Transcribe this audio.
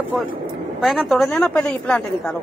बैंगन तोड़ लेना, पहले ये प्लांट निकालो।